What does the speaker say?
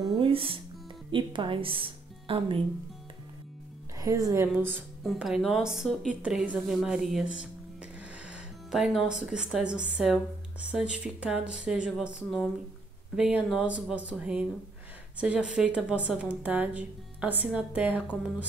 Luz e paz. Amém. Rezemos um Pai Nosso e três Ave-Marias. Pai nosso que estais no céu, santificado seja o vosso nome. Venha a nós o vosso reino. Seja feita a vossa vontade, assim na terra como no